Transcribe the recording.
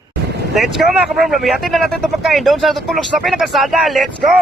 Let's go, mga kabrom-brom, ihatid na natin itong pagkain doon sa natutulog sa tabi ng kalsada. Let's go!